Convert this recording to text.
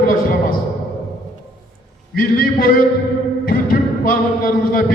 Ulaşılamaz. Milli boyut kültür varlıklarımızla.